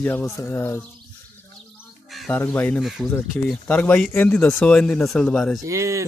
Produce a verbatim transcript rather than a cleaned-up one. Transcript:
या वो तारक भाई ने महफूज रखी हुई है। तारक भाई, इनकी दसो, इनकी नस्ल के बारे। ये।